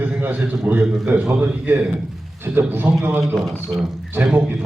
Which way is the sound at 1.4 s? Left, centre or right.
Right.